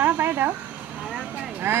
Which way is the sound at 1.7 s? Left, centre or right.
Right.